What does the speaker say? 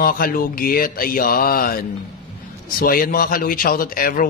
Mga kalugit, ayan. So ayan mga kalugit, shoutout everyone.